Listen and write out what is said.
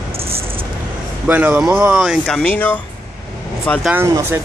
Bueno, vamos en camino. Faltan no sé.